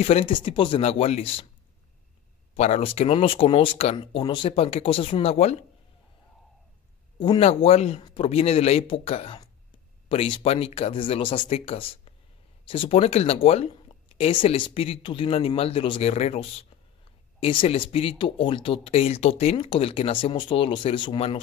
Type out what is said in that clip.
Diferentes tipos de nahuales. Para los que no nos conozcan o no sepan qué cosa es un nahual, un nahual proviene de la época prehispánica, desde los aztecas. Se supone que el nahual es el espíritu de un animal de los guerreros. Es el espíritu o el tótem con el que nacemos todos los seres humanos.